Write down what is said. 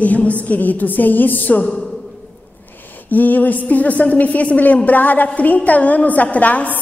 Queridos, é isso. E o Espírito Santo me fez me lembrar há 30 anos atrás.